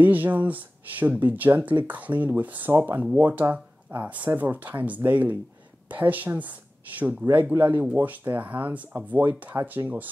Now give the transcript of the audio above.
Lesions should be gently cleaned with soap and water several times daily. Patients should regularly wash their hands, avoid touching or